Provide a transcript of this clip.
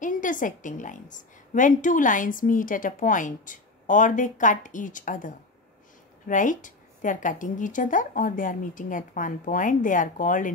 Intersecting lines. When two lines meet at a point or they cut each other, right? They are cutting each other or they are meeting at one point, they are called.